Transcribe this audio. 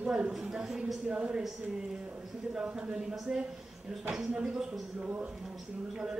Igual, el porcentaje de investigadores o de gente trabajando en I+D en los países nórdicos, pues desde luego, vamos, tiene unos valores.